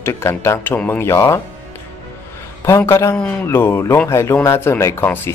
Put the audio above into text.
တိုၵ်းၵၼ်တင်းထုင်ႉမိူင်းယေႃ။ ၽွင်းၵႃႈတင်းလူဝ်ႇလူင်းႁႆႈလူင်းၼႃးၸိူင်ႉၼႆ ၶွင်ႇသီႇ